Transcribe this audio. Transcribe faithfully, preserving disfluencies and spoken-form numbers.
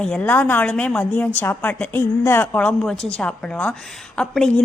எல்லா நாளுமே மதியம் சாப்பாட்டுக்கு இந்த குழம்பு வச்சு சாப்பிடலாம். அப்படி.